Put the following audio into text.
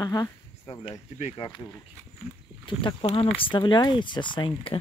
Ага. Вставляй. Тебе и карты в руки. Тут так погано вставляється, Санька.